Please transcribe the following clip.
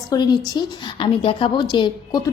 করে নিচ্ছি। আমি দেখাবো যে কত।